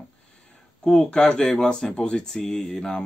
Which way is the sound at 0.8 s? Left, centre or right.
Centre.